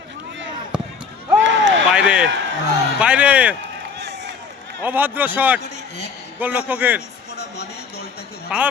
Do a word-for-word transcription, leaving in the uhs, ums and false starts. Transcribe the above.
বাইরে বাইরে, অভদ্র শট গোলরক্ষকের। পাওয়ার।